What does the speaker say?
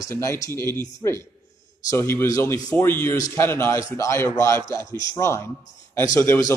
In 1983. So he was only 4 years canonized when I arrived at his shrine. And so there was a